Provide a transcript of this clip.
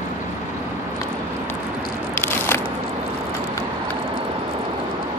(no speech)